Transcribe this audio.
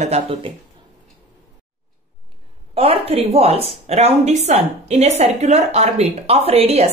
जात होते. Earth revolves round the sun in a circular orbit of radius.